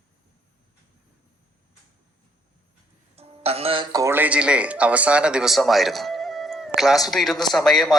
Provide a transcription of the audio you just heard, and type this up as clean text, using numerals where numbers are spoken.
അന്ന് കോളേജിലെ അവസാന ദിവസമായിരുന്നു. ക്ലാസ് തീരുന്ന സമയമായി.